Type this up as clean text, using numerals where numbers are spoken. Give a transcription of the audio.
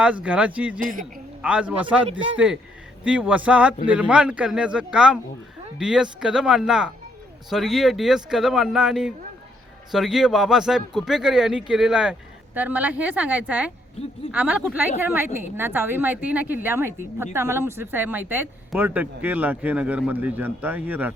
आज घराची जी आज वसाहत दिसते ती वसाहत निर्माण करण्याचं काम DS Kadam अण्णा, स्वर्गीय DS Kadam अण्णा आणि स्वर्गीय बाबासाहेब कुपेकर यांनी केलेलं आहे. तर मला हे सांगायचं आहे, आम्हाला कुठलाही खेळ माहीत नाही, ना चावी माहिती ना किल्ल्या माहिती, फक्त आम्हाला मुश्रीफ साहेब माहीत आहेत. 100% लाखेनगरमधली जनता ही.